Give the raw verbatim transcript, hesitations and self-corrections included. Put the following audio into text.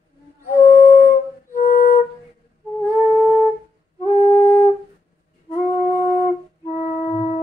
(no speech)